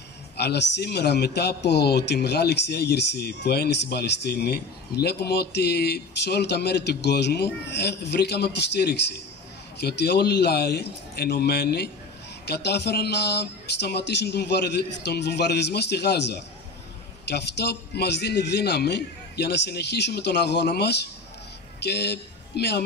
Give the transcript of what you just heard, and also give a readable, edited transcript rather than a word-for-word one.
Αλλά σήμερα, μετά από τη μεγάλη εξέγερση που έγινε στην Παλαιστίνη, βλέπουμε ότι σε όλα τα μέρη του κόσμου βρήκαμε υποστήριξη και ότι όλοι οι λαοί ενωμένοι κατάφεραν να σταματήσουν τον βομβαρδισμό στη Γάζα. Και αυτό μας δίνει δύναμη για να συνεχίσουμε τον αγώνα μας και μία.